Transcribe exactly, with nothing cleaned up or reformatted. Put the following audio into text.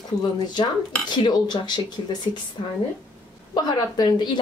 Kullanacağım. İkili olacak şekilde sekiz tane. Baharatlarını da